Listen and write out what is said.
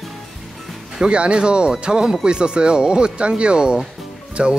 여기 안에서 잡아먹고 있었어요. 오, 짱 귀여워. 자,